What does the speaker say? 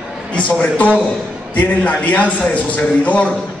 Y sobre todo, tienen la alianza de su servidor.